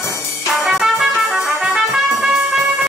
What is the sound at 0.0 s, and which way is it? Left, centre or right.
Brass instrument, left.